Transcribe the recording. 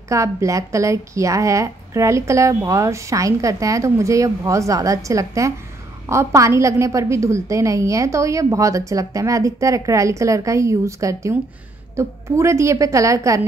का black colour किया है। एक्रेलिक कलर बहुत शाइन करते हैं तो मुझे ये बहुत ज़्यादा अच्छे लगते हैं और पानी लगने पर भी धुलते नहीं हैं, तो ये बहुत अच्छे लगते हैं। मैं अधिकतर एक्रेलिक कलर का ही यूज़ करती हूँ। तो पूरे दिए पे कलर करने।